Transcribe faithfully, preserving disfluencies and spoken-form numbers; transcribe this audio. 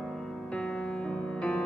(no speech)